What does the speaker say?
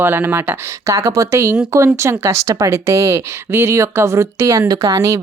అన్నమాట. కాకపోతే ఇంకొంచెం కష్టపడితే వీరి యొక్క వృత్తి అందు కానీ,